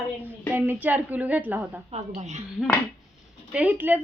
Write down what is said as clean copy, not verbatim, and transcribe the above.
त्यांनी 4 किलो घेतला होता. अगं बाया. ते इथलेच.